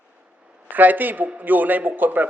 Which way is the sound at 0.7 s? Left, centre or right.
Right.